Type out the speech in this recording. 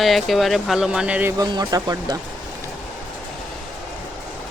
একেবারে ভালো মানের এবং মোটা পর্দা।